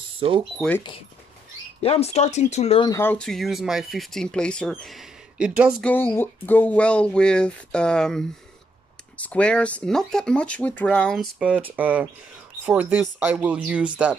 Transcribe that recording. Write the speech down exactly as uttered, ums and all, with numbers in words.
So quick. Yeah, I'm starting to learn how to use my fifteen placer. It does go, go well with um, squares, not that much with rounds, but uh, for this I will use that.